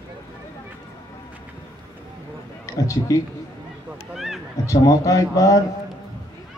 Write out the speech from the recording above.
अच्छी किक, अच्छा मौका एक बार।